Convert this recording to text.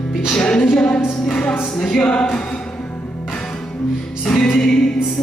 Печальная, прекрасная, сидит девица.